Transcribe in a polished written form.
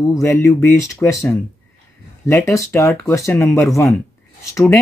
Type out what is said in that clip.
Value based question. Let us start question number 1. Student.